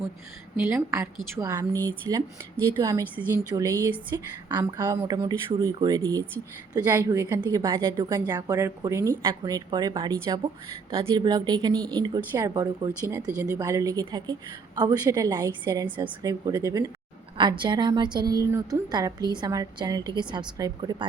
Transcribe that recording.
নিলাম আর কিছু আম নিয়েছিলাম, যেহেতু আমের সিজন চলেই এসছে, আম খাওয়া মোটামুটি শুরুই করে দিয়েছি। তো যাই হোক, এখান থেকে বাজার দোকান যা করার করে নিই, এখন এরপরে বাড়ি যাব। তো আজকের ব্লগটা এখানেই এন্ড করছি, আর বড় করছি না। তো যদি ভালো লেগে থাকে অবশ্যই এটা like, share and subscribe করে দেবেন। আর যারা আমার চ্যানেলে নতুন তারা প্লিজ আমার চ্যানেলটিকে সাবস্ক্রাইব করে।